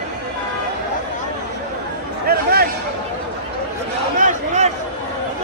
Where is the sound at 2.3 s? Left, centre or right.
Right.